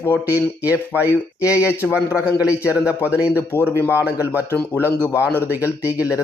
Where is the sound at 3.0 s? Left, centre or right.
Centre.